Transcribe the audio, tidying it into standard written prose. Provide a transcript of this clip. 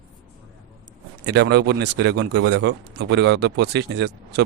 এটা আমরা উপর নিচ করে গুণ করবো। দেখো, উপরে কত? 25, নিচে।